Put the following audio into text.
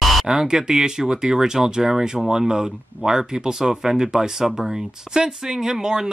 I don't get the issue with the original Generation 1 mode. Why are people so offended by submarines? Since seeing him more in